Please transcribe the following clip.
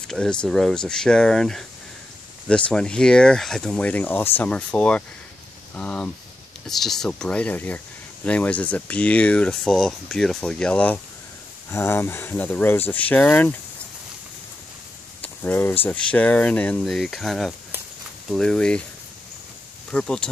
Is the Rose of Sharon. This one here, I've been waiting all summer for. It's just so bright out here. But anyways, it's a beautiful, beautiful yellow. Another Rose of Sharon. Rose of Sharon in the kind of bluey purple tone.